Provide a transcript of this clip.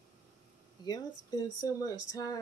Y'all spend so much time.